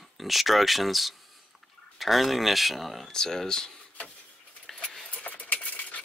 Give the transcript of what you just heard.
Instructions. Turn the ignition on, it says.